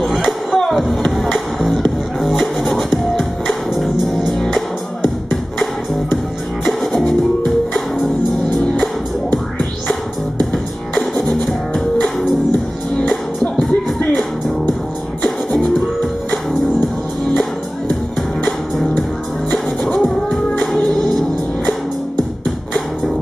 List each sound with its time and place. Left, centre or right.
0.0 s music: centre
6.8 s music: centre
8.7 s music: centre
11.0 s music: centre
13.1 s music: centre
15.2 s music: centre
19.5 s music: centre